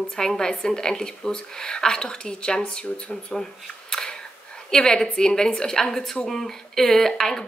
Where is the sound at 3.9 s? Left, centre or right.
Centre.